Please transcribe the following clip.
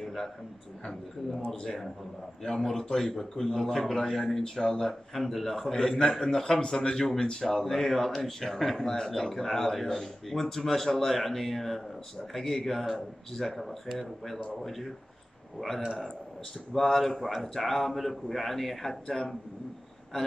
لله، الحمد لله. الحمد لله. كل الأمور زينة والله. يا أمور طيبة، كل خبرة يعني إن شاء الله. الحمد لله، خبرة. إن 5 نجوم إن شاء الله. أيوه إن شاء الله، الله يعطيك العافية. الله يبارك فيك. وأنتم ما شاء الله يعني الحقيقة جزاك الله خير وبيض الله وجهك وعلى استقبالك وعلى تعاملك، ويعني حتى أنا.